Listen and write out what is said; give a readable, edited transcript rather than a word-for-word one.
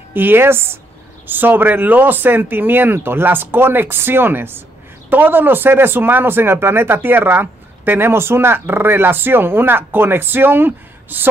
Y es sobre los sentimientos, las conexiones. Todos los seres humanos en el planeta Tierra tenemos una relación, una conexión.